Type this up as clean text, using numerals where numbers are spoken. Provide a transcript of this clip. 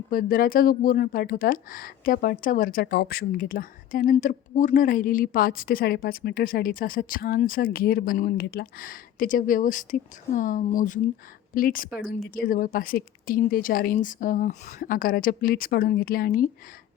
पदराचा जो पूर्ण पार्ट होता त्या पार्टचा वरचा टॉप शिवून घेतला. त्यानंतर पूर्ण राहिलेली 5 ते 5.5 मीटर साडीचा असा छानसा घेर बनवून घेतला. त्याच्या व्यवस्थित मोजून प्लीट्स पाडून घेतले. जवळपास एक 3 ते 4 इंच आकाराच्या प्लीट्स पाडून घेतल्या आणि.